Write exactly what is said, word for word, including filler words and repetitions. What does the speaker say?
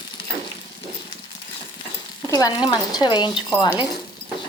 ఇవన్నీ మంచిగా వేయించుకోవాలి.